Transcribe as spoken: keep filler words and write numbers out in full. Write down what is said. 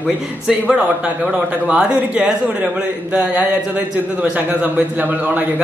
പോയി. സോ ഇവിടെ ഓട്ടാക്കാം, ഇവിടെ ഓട്ടാക്കും. ആദ്യം ഒരു ഗ്യാസ് കൂടി നമ്മൾ എന്താ ഞാൻ വിചാരിച്ചത് ചെന്നത്, പക്ഷെ അങ്ങനെ സംഭവിച്ചില്ല. നമ്മൾ ഓണാക്കി.